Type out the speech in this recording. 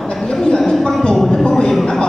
Giống như là Trích Văn Thù và Trích Văn Huyền đã.